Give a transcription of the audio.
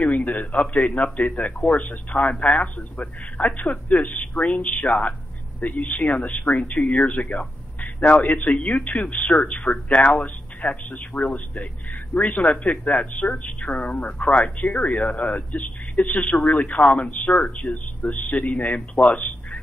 To update and update that course as time passes. But I took this screenshot that you see on the screen 2 years ago. Now, it's a YouTube search for Dallas, Texas real estate. The reason I picked that search term or criteria, it's just a really common search, is the city name plus